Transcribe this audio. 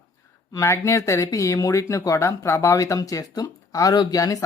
Magnet therapy ఈ మూడింటిని కూడా ప్రభావితం చేస్తూ ఆరోగ్యాన్ని.